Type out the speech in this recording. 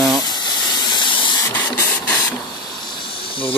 Out a little